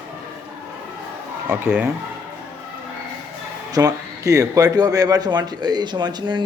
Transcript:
ওকে, সমান কি কয়টি হবে এবার? সমান, এই সমান চিহ্ন।